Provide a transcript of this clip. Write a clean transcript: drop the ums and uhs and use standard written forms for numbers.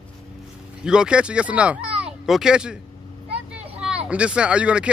You gonna catch it, yes or no? Go catch it? I'm just saying, are you gonna catch